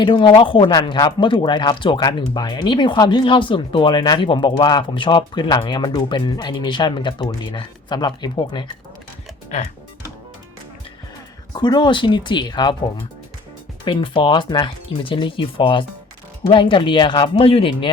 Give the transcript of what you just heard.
โดงาวะโคนันครับ เมื่อถูก ride ทับจั่วการ์ดหนึ่งใบ อันนี้เป็นความชื่นชอบส่วนตัวเลยนะ ที่ผมบอกว่าผมชอบพื้นหลังเนี่ยมันดูเป็นแอนิเมชันเป็นการ์ตูนดีนะสำหรับไอ้พวกเนี้ย อ่ะ คุโดชินิจิครับผม เป็น Force นะ Imaginary Force Van กับ rear ครับ เมื่อ unit เนี้ย